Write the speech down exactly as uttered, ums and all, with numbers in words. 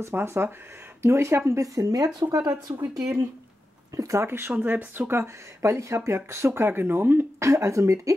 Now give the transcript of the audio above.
Wasser. Nur ich habe ein bisschen mehr Zucker dazu gegeben. Jetzt sage ich schon selbst Zucker, weil ich habe ja Zucker genommen, also mit X.